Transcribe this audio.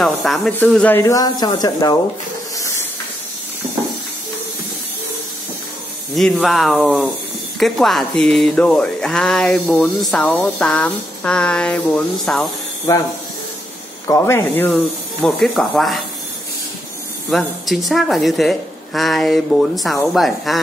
84 giây nữa cho trận đấu. Nhìn vào kết quả thì đội 2 4 6 8 2 4 6. Vâng, có vẻ như một kết quả hòa. Vâng, chính xác là như thế. 2 4 6 7 2.